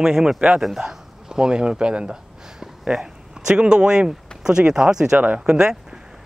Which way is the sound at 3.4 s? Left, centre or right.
Centre.